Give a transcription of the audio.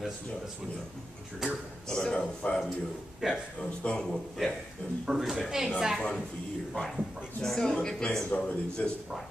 That's what you're here for. Like our 5-year Yes. Stormwater plan. Yeah, perfect example. Exactly. Not funded for years. Right. But the So if it's plans already existed. Right.